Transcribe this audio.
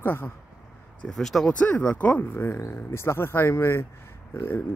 ככה. זה יפה שאתה רוצה והכל, ונסלח לך אם.